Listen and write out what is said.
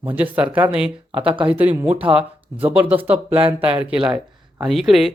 म्हणजे सरकारने आता काहीतरी मोठा जबरदस्त प्लॅन तयार केला आहे. आणि इकडे.